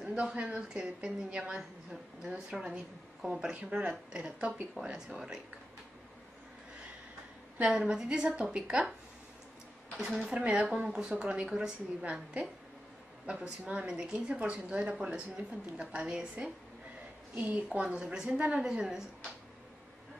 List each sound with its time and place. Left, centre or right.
0.0 s a woman's voice: centre
7.7 s a woman's voice: centre
9.9 s a woman's voice: centre
12.0 s a woman's voice: right
17.4 s a woman's voice: right
17.6 s a woman's voice: centre